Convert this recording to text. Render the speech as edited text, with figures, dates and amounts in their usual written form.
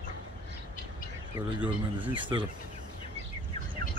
Şöyle görmenizi isterim.